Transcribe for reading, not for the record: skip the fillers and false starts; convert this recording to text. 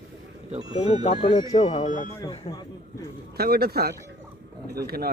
এটাও খুব সুন্দর। তবু কাতলের চেয়েও ভালো লাগছে। থাক, ওইটা থাক, ওইখানে।